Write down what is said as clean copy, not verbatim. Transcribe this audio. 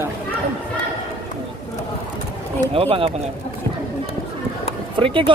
Nggak apa-apa, nggak apa-apa. Free kick.